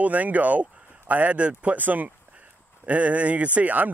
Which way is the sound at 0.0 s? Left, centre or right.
Right.